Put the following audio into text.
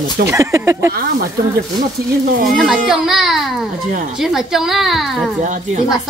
Mà trông, mà trông thì cũng nó chỉ lo. Mà trông nè, chỉ mà trông nè, chỉ mà.